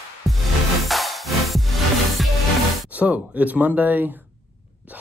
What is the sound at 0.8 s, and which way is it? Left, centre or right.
Music, centre.